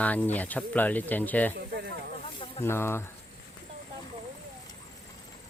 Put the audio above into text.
Nyiam tshaj plaws li ces ntshe no.